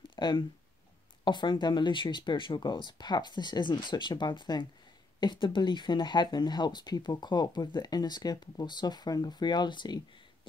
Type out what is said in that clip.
Offering them illusory spiritual goals. Perhaps this isn't such a bad thing. If the belief in a heaven helps people cope with the inescapable suffering of reality,